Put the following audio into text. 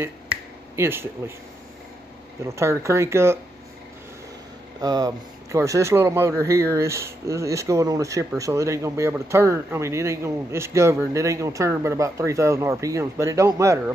Instantly. It'll tear the crank up. Of course, this little motor here is it's going on a chipper, so it ain't gonna be able to turn. I mean, it ain't gonna. It's governed. It ain't gonna turn but about 3,000 RPMs. But it don't matter.